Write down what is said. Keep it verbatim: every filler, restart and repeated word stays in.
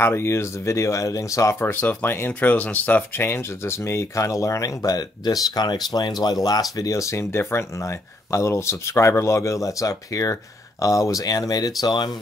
How to use the video editing software. So if my intros and stuff change, it's just me kind of learning, but this kind of explains why the last video seemed different, and I my little subscriber logo that's up here uh, was animated. So I'm